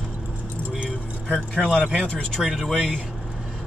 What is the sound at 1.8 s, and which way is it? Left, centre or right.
Speech, right.